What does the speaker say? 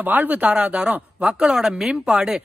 வாழ்வு தாராதாரம், மக்களோட மேம்பாடு.